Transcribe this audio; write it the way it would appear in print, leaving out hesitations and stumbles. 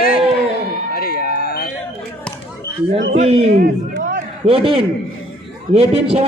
अरे यार. NP 18 18 7.